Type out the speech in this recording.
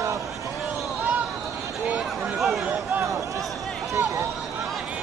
In the corner. No, just take it.